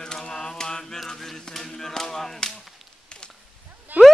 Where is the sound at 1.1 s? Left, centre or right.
Centre.